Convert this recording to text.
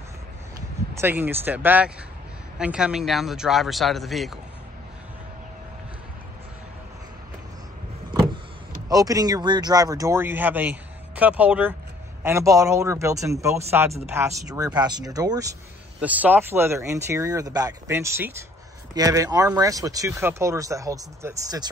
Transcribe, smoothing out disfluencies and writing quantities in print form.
Taking a step back and coming down to the driver's side of the vehicle. Opening your rear driver door, you have a cup holder and a bottle holder built in both sides of the rear passenger doors. The soft leather interior of the back bench seat. You have an armrest with two cup holders that sits.